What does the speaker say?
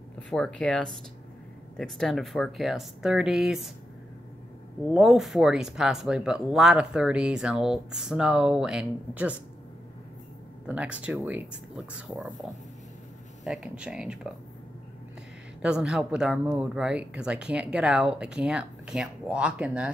The forecast, the extended forecast, 30s, low 40s possibly, but a lot of 30s and snow, and just the next 2 weeks looks horrible. That can change, but doesn't help with our mood, right? Because I can't get out. I can't walk in this.